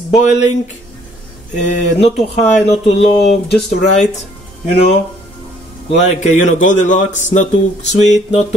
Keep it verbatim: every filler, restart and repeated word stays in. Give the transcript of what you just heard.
Boiling, uh, not too high, not too low, just right, you know, like, uh, you know, Goldilocks, not too sweet, not too